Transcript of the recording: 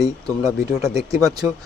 তোমরা ভিডিওটা দেখতে পাচ্ছ।